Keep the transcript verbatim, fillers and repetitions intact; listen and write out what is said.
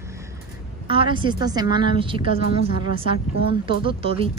Ahora sí, esta semana, mis chicas, vamos a arrasar con todo, todito.